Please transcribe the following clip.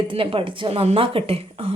പഠിച്ച നന്നാക്കട്ടെ.